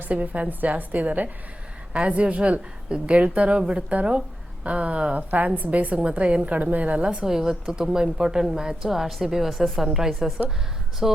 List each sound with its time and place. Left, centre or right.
0.0 s a woman's voice: right
7.3 s speech: centre